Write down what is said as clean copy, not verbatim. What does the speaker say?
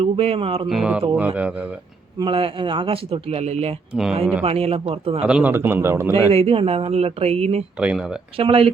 രൂപയെ മാറുന്നു എനിക്ക് തോന്നുന്നു. അതെ അതെ അതെ. നമ്മളെ ആകാശത്തൊട്ടിലല്ലേ, അതിന്റെ പണിയെല്ലാം പുറത്ത് അതെല്ലാം നടക്കുന്നുണ്ട് അവിടെ നിന്ന്. ഇത് കണ്ടാ നല്ല ട്രെയിന്. ട്രെയിൻ, അതെ. പക്ഷെ നമ്മളതിൽ.